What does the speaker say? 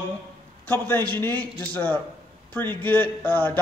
A couple things you need, just a pretty good